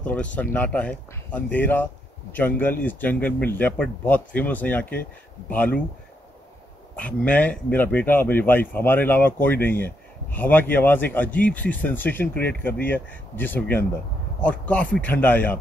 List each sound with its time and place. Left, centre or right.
0.0 s speech: centre
7.0 s speech: centre